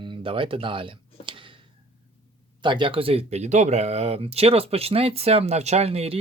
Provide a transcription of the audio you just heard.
Давайте далі. Так, дякую за відповіді. Добре, чи розпочнеться навчальний рік?